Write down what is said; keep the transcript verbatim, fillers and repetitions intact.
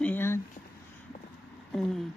Ayan. Mm.